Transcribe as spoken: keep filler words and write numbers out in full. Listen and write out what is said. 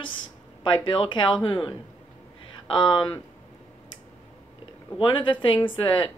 By Bill Calhoun. Um, one of the things that